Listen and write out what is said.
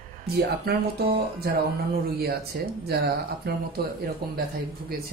জি, আপনার মতো যারা অন্যান্য রোগী আছে, যারা আপনার মতো এরকম ব্যথায় ভুগেছে।